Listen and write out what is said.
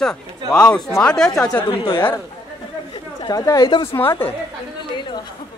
वाह स्मार्ट है चाचा तुम तो यार, चाचा एकदम स्मार्ट है।